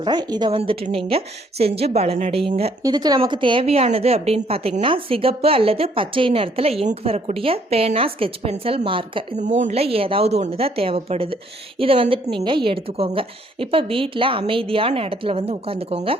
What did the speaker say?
இதை வந்துட்டு நீங்கள் செஞ்சு பலனடையுங்க. இதுக்கு நமக்கு தேவையானது அப்படின்னு பார்த்தீங்கன்னா சிகப்பு அல்லது பச்சை நிறத்தில் இங்க் வரக்கூடிய பேனா, sketch pencil, marker, இந்த மூணில் ஏதாவது ஒன்று தான் தேவைப்படுது. இதை வந்துட்டு நீங்கள் எடுத்துக்கோங்க. இப்போ வீட்டில் அமைதியான இடத்துல வந்து உட்காந்துக்கோங்க.